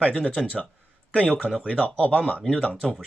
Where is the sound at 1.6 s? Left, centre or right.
Left.